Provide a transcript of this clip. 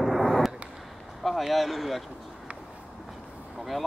Vähän jäi lyhyeksi, mutta kokeillaan.